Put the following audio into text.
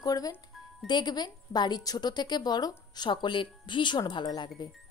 করবেন, দেখবেন বাড়ির ছোট থেকে বড় সকলের ভীষণ ভালো লাগবে।